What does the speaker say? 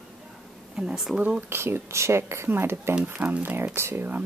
And this little cute chick might have been from there too. I'm